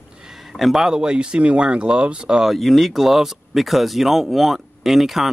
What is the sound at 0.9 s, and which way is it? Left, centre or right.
Speech, centre.